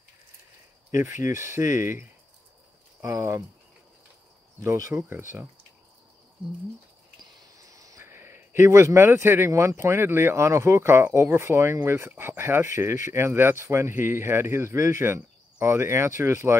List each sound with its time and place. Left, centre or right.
0.9 s a man's voice: right
4.6 s a man's voice: right
5.1 s speech: right
8.0 s a man's voice: right